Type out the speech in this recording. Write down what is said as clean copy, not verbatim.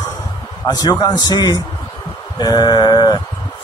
As you can see,